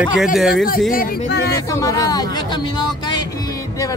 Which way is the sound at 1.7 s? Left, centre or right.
Centre.